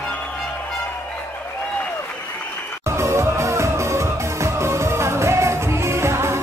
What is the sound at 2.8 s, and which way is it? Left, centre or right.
Music, right.